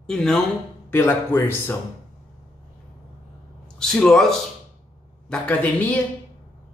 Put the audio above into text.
e não pela coerção. Os filósofos da academia